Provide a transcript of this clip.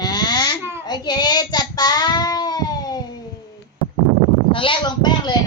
นะ โอเค จัดไป ครั้งแรกลงแป้งเลย